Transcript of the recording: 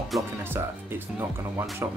Blocking a Surf. It's not going to one-shot.